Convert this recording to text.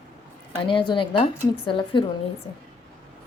आणि अजून एकदा मिक्सरला फिरवून घ्यायचं.